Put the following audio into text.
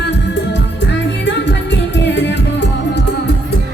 ห่วงไอ้น้องคนนี้แน่บ่